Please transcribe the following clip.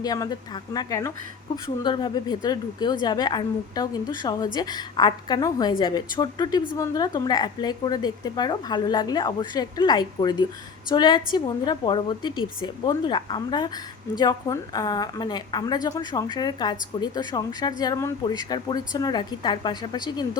আমাদের থাক না কেন, খুব সুন্দরভাবে ভেতরে ঢুকেও যাবে আর মুখটাও কিন্তু সহজে আটকানো হয়ে যাবে। ছোট্ট টিপস বন্ধুরা, তোমরা অ্যাপ্লাই করে দেখতে পারো। ভালো লাগলে অবশ্যই একটা লাইক করে দিও। চলে যাচ্ছি বন্ধুরা পরবর্তী টিপসে। বন্ধুরা, আমরা যখন সংসারের কাজ করি, তো সংসার যেমন পরিষ্কার পরিচ্ছন্ন রাখি, তার পাশাপাশি কিন্তু